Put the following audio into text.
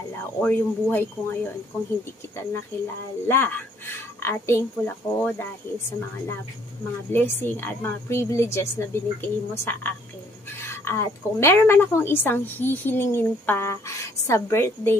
Or yung buhay ko ngayon kung hindi kita nakilala. At thankful ako dahil sa mga blessing at mga privileges na binigay mo sa akin. At kung meron man akong isang hihilingin pa sa birthday